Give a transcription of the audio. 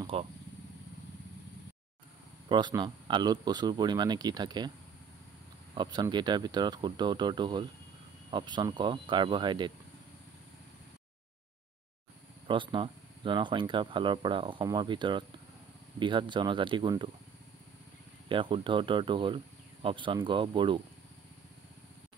প্ৰশ্ন, আলুত প্ৰচুৰ পৰিমাণে কি থাকে? অপশ্যনকেইটাৰ ভিতৰত শুদ্ধ উত্তৰটো হ'ল অপশ্যন ক, কাৰ্বহাইড্ৰেট। প্ৰশ্ন, জনসংখ্যাৰ ফালৰ পৰা অসমৰ ভিতৰত বৃহৎ জনজাতি কোনটো? ইয়াৰ শুদ্ধ উত্তৰটো হ'ল অপশ্যন গ, বড়ো।